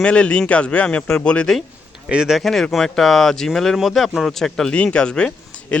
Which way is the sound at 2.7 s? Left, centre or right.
Centre.